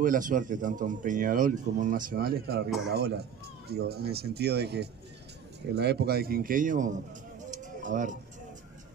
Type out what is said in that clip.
Tuve la suerte, tanto en Peñarol como en Nacional, estar arriba de la ola. Digo, en el sentido de que en la época de Quinqueño, a ver,